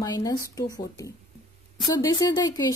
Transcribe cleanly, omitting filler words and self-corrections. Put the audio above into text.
Minus 240. So this is the equation.